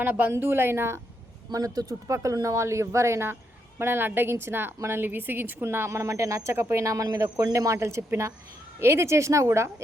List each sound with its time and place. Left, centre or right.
0.0 s a woman's voice: right
1.5 s a woman's voice: right